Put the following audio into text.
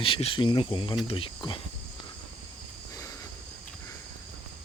쉴 수 있는 공간도 있고.